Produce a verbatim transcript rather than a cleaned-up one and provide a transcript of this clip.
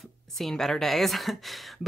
seen better days.